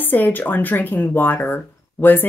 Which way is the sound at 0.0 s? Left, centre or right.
Left.